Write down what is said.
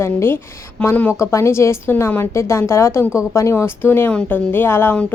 అండి. మనం ఒక పని చేస్తున్నామంటే దాని తర్వాత ఇంకొక పని వస్తూనే ఉంటుంది. అలా ఉంటుంది.